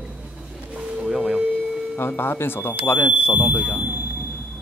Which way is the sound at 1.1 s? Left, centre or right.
Centre.